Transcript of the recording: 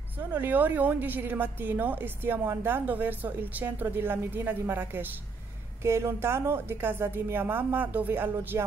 Sono le ore 11 del mattino e stiamo andando verso il centro della Medina di Marrakech, che è lontano di casa di mia mamma dove alloggiamo.